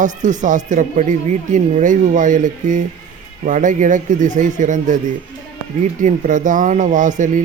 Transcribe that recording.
வாஸ்து சாஸ்திரப்படி வீட்டின் நுழைவு வாயிலுக்கு வடகிழக்கு திசை சிறந்தது. வீட்டின் பிரதான வாசலில்.